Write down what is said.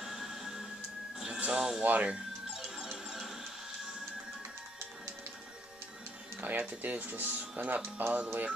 It's all water. All you have to do is just swim up all the way up.